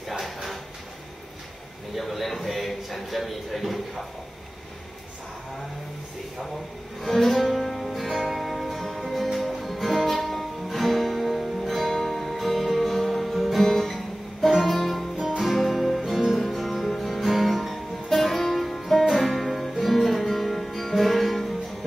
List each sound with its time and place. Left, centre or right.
2.0 s a man's voice: centre
7.1 s music: centre
12.8 s music: centre
15.2 s music: centre